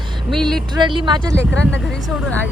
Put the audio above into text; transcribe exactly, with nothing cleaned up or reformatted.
मी literally माझ्या लेकरांना घरी सोडून आले.